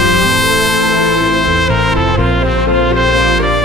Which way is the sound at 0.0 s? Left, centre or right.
Centre.